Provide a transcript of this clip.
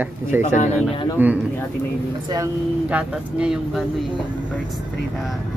Isa-isa niya anak. Ano, ni Ate Maylin. Kasi ang gatas niya yung ano yung birch tree na.